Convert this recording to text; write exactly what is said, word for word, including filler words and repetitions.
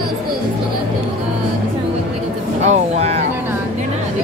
Oh, wow. They're not. They're not.